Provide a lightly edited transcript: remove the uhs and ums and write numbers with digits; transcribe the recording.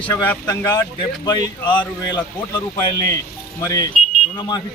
దేశవ్యాప్తంగా 76,000 కోట్ల రూపాయల్ని మరి రుణమాఫీ.